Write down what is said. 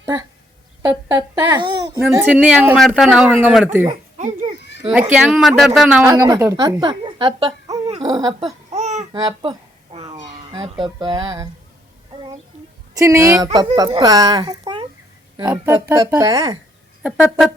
ಪ ಪ ಪ. ನಮ್ಮ ಚಿನ್ನಿ ಹೆಂಗ್ ಮಾಡ್ತಾಳ, ನಾವು ಹಂಗ ಮಾಡ್ತೀವಿ. ಆಕಿ ಹೆಂಗ್ ಮಾತಾಡ್ತಾಳ, ನಾವು ಹಂಗ ಮಾತಾಡ್ತೀವಿ. ಅಪ್ಪ ಅಪ್ಪ ಅಪ್ಪ ಅಪ್ಪ ಅಪ್ಪ. ಚಿನ್ನಿ. ಪಪ್ಪ ಪಪ್ಪ. ಅಪ್ಪ. ಅಪ್ಪ.